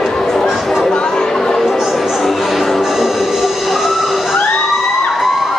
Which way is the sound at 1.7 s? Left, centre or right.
Centre.